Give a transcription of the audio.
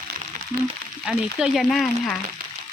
อันนี้เครือยานางค่ะ